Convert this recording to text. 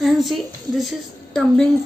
And see, this is tumbling.